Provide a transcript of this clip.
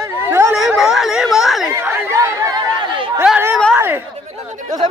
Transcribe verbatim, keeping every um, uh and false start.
Dale, dale, dale. Dale, dale.